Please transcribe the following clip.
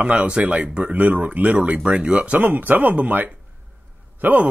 I'm not gonna say like literally burn you up. Some of them might. Some of them